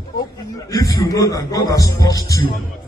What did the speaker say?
If you know that God has touched you.